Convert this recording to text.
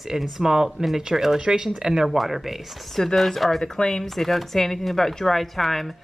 In small miniature illustrations, and they're water-based. So those are the claims. They don't say anything about dry time.